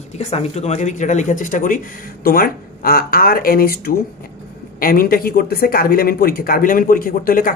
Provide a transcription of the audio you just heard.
ঠিক আছে, আমি একটু তোমাকে বিক্রিয়াটা লেখার চেষ্টা করি। তোমার RNH2 অ্যামিনটা কি করতেছে? কার্বিলামিন পরীক্ষা। কার্বিলামিন পরীক্ষা করতে হলে